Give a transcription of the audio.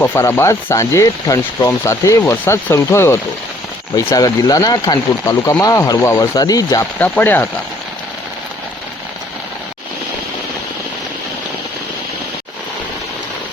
બફારા બાદ સાંજે થંડરસ્ટોર્મ સાથે વરસાદ શરૂ થયો હતો. મહીસાગર જિલ્લાના ખાનપુર તાલુકામાં હળવા વરસાદી ઝાપટા પડ્યા હતા.